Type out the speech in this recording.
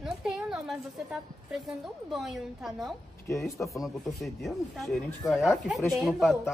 Não tenho não, mas você tá precisando de um banho, não tá não? Que é isso? Tá falando que eu tô fedendo? Tá, cheirinho de caiaque, fresco no patá.